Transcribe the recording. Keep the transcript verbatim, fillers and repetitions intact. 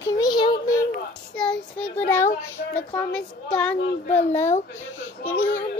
Can you help me figure it out in the comments down below? Can you help me?